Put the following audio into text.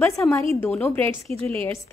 बस हमारी दोनों ब्रेड्स की जो लेयर्स